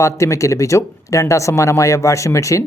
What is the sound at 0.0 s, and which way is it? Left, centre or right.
Speech, left.